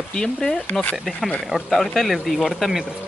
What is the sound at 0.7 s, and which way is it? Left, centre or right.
Speech, left.